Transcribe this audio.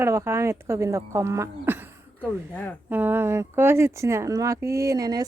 ఇక్కడ ఒక ఆమె ఎత్తుకోపోయింది ఒక కొమ్మ. కోసి ఇచ్చిన మాకు. నేను.